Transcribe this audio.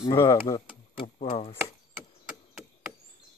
Да, попалась.